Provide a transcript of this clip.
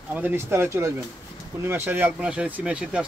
আমাদের নিচতলায় চলে আসবেন। পূর্ণিমা শাড়ি, আলপনা শাড়ি, সিমাই।